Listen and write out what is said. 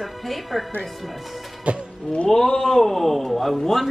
A paper Christmas. Whoa! I wonder.